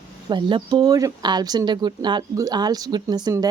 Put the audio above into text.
വല്ലപ്പോഴും ആൽപ്സ് ഗുഡ്നെസ്സിന്റെ.